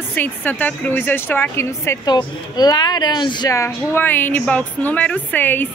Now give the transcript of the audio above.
Centro Santa Cruz. Eu estou aqui no setor Laranja, Rua N, box número 6.